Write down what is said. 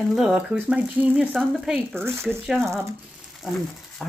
And look, who's my genius on the papers? Good job. All